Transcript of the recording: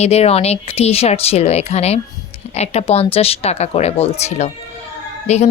এদের অনেক T shirt ছিল এখানে, একটা 50 টাকা করে বলছিল। দেখুন।